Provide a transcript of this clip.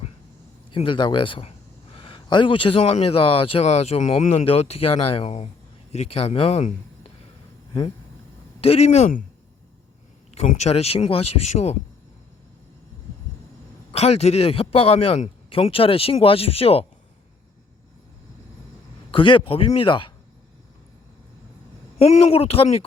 힘들다고 해서. 아이고 죄송합니다. 제가 좀 없는데 어떻게 하나요? 이렇게 하면, 예? 때리면 경찰에 신고하십시오. 칼 들이대 협박하면 경찰에 신고하십시오. 그게 법입니다. 없는 걸 어떡합니까?